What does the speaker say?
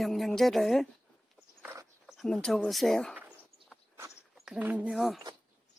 영양제를 한번 줘보세요. 그러면요.